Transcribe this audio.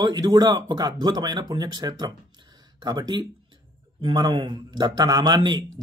ఇది కూడా ఒక అద్భుతమైన పుణ్యక్షేత్రం. కాబట్టి మనం దత్తనామాన్ని